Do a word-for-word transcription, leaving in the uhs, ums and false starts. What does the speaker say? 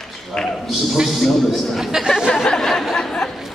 Right. You're supposed to know this stuff.